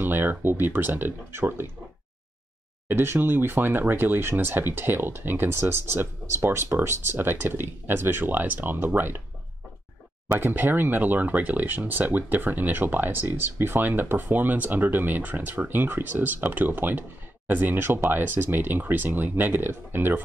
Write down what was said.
Layer will be presented shortly. Additionally, we find that regulation is heavy-tailed and consists of sparse bursts of activity, as visualized on the right. By comparing metalearned regulation set with different initial biases, we find that performance under domain transfer increases up to a point as the initial bias is made increasingly negative and therefore